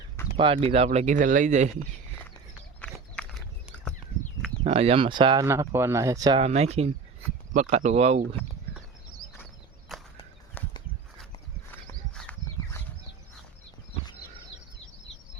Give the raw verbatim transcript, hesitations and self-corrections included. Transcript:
પાડી તો આપણે કીધે લઈ જાય. આજે આમાં સા નાખવાના છે, ચા નાખીને બકાલું વાવવું છે.